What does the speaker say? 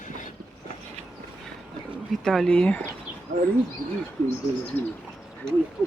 В Італії.